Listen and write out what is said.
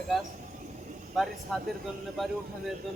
গাছ বাড়ির ছাদের জন্য, বাড়ি উঠানের জন্য।